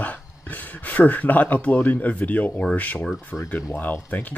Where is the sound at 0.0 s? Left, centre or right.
Left.